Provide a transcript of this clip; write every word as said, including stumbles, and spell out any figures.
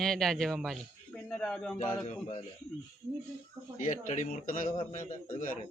രാജവെമ്പാല. പിന്നെ രാജവെമ്പാല. രാജവെമ്പാല. ഈ എട്ടടി മൂർക്കെന്നൊക്കെ പറഞ്ഞത് അത് വേറെ.